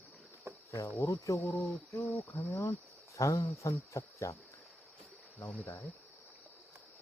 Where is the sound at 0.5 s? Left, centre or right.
Right.